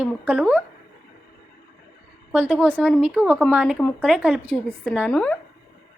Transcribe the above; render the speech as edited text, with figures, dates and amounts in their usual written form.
ముక్కలు కొలత కోసమని మీకు ఒక మానిక ముక్కలే కలిపి చూపిస్తున్నాను.